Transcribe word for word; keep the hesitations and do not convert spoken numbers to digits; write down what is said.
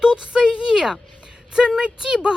Тут все є. Це не ті.